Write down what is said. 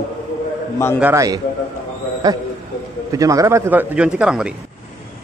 Manggarai. Tujuan Manggarai apa tujuan Cikarang tadi?